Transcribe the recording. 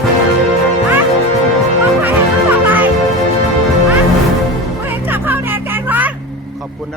ฮะ มึงไปให้กูเท่าไหร่ ฮะ กูเห็นกับข้าวแดงแกงร้อน ขอบคุณนะ